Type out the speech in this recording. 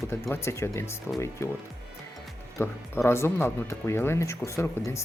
Буде 21 світловий діод. Тобто разом на одну таку ялиночку 41.